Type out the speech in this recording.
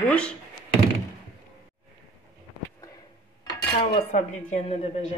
ها هو الصابلي ديالنا دابا.